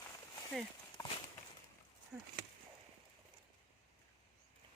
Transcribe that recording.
Hei.